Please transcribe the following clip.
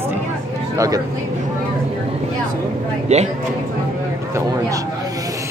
Okay. Yeah? The orange.